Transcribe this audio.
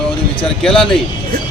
विचार केला नाही.